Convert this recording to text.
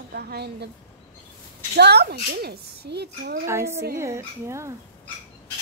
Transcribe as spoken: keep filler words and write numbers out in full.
Behind the. Oh my goodness! See, it's all the way over I see there. it, yeah.